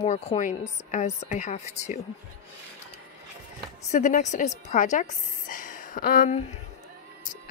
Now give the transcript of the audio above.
More coins as I have to. So the next one is projects.